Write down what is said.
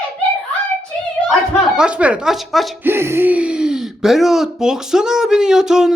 1 açıyorum. Açma. Aç Berat, aç aç. Berat baksana abinin yatağına.